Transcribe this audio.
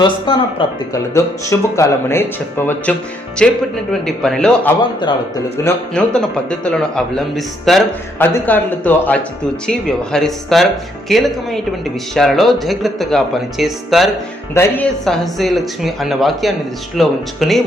స్వస్థాన ప్రాప్తి కలదు. శుభకాలమనే చెప్పవచ్చు. చేపట్టినటువంటి పనిలో అవాంతరాలు తొలగును. నూతన పద్ధతులను అవలంబిస్తారు. అధికారులతో ఆచితూచి వ్యవహరిస్తారు. కీలకమైనటువంటి విషయాలలో జాగ్రత్తగా పనిచేస్తారు. ధైర్య సాహసే లక్ష్మి అన్న వాక్యాన్ని దృష్టిలో ఉంచుకుని.